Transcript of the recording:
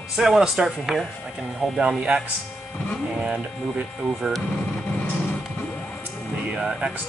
Say I want to start from here, I can hold down the X and move it over in the X